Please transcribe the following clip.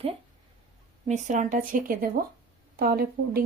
মিশ্রণটা ছেঁকে দেব, তাহলে পুডিং।